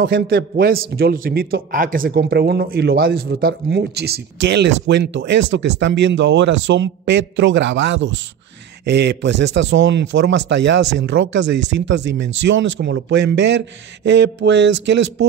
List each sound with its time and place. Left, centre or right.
0.0 s a man's voice: right